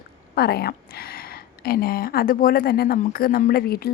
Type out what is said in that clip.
പറയാം. പിന്നെ അതുപോലെ തന്നെ നമുക്ക് നമ്മുടെ വീട്ടിൽ.